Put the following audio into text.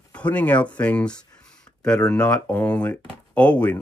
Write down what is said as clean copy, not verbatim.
Putting out things that are not only